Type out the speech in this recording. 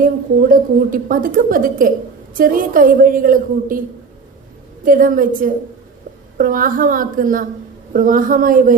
കൂടെ കൂട്ടി പതുക്കെ പതുക്കെ ചെറിയ കൈവഴികളെ കൂട്ടി തിടം വെച്ച് പ്രവാഹമായി.